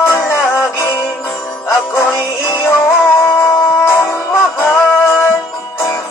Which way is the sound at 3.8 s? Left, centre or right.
Left.